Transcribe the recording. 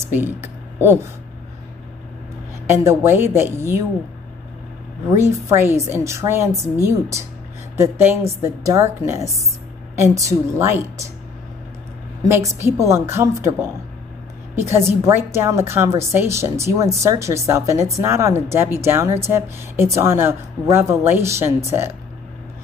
Speak. Oof. And the way that you rephrase and transmute the things, the darkness, into light makes people uncomfortable because you break down the conversations, you insert yourself, and it's not on a Debbie Downer tip, it's on a revelation tip.